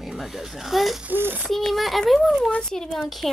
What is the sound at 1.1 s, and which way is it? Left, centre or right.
Speech, right.